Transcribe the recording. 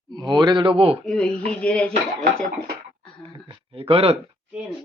मोहरे डबो. ही जिऱ्याची काढायच्यात नाही. हे करत. ते नाही.